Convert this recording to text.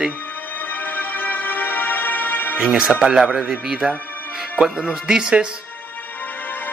En esa palabra de vida, cuando nos dices: